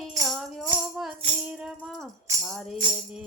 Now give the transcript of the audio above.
આવ્યો મંદિરમાં, હારે એને.